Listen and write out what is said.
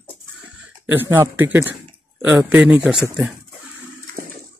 इसमें आप टिकट पे नहीं कर सकते।